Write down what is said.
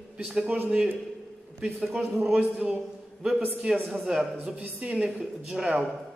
Після кожного розділу виписки з газет, з офіційних джерел.